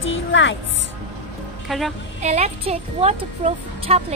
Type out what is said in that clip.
Lights. 开上。 Electric waterproof.